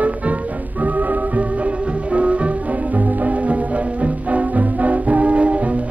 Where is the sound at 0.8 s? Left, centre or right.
Right.